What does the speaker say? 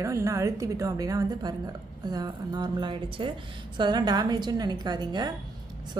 இல்லைன்னா அழுத்தி விட்டோம் அப்படின்னா வந்து பாருங்கள், நார்மலாகிடுச்சு. ஸோ அதெல்லாம் டேமேஜுன்னு நினைக்காதீங்க. ஸோ.